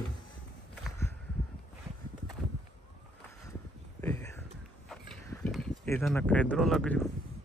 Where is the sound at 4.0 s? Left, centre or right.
Centre.